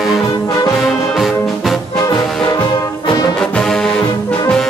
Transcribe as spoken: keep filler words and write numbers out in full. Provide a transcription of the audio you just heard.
(no speech)